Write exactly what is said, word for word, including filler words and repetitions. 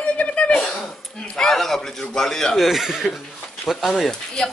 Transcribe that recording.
Salah nggak beli jeruk Bali ya? Buat anu ya? Iya.